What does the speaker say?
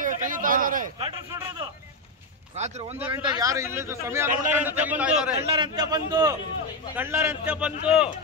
ತೆಗಿತಾ ಇದ್ದಾರೆ. ರಾತ್ರಿ 1 ಗಂಟೆಗೆ ಯಾರು ಇಲ್ಲದ ಸಮಯ ಕಳ್ಳರಂತೆ ಬಂದು, ಕಳ್ಳರಂತೆ ಬಂದು, ಕಳ್ಳರಂತೆ ಬಂದು.